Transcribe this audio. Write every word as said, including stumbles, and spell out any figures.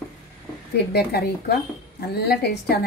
Feedback അറിയിക്കുക. നല്ല ടേസ്റ്റാണ്.